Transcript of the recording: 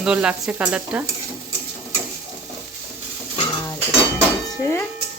সুন্দর লাগছে কালারটা। আর এখানে হচ্ছে।